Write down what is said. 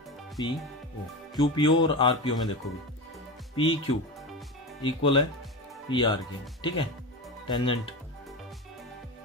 PO, QPO और RPO में देखो भी PQ equal है PR के, ठीक है, टेंजेंट।